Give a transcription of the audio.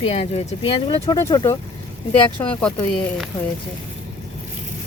পেঁয়াজ হয়েছে। পেঁয়াজগুলো ছোট ছোট, কিন্তু একসঙ্গে কত ইয়ে হয়েছে।